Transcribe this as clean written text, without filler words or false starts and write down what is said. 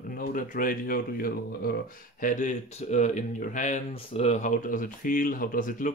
Know that radio? Do you had it in your hands? How does it feel? How does it look?